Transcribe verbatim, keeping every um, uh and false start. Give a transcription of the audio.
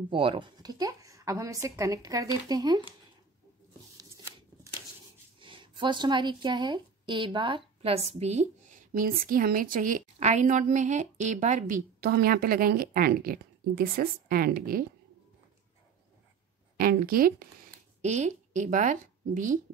बोरो। ठीक है, अब हम इसे कनेक्ट कर देते हैं। फर्स्ट हमारी क्या है, A bar plus B, means कि हमें चाहिए आई नॉट में है ए बार बी, तो हम यहाँ पे लगाएंगे AND gate. This is AND gate, AND gate A A bar B।